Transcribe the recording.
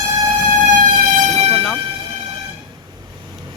আপনার নাম?